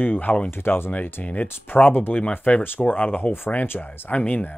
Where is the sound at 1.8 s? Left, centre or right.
Left.